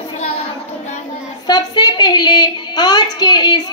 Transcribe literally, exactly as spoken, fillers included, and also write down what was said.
सबसे पहले आज के इस।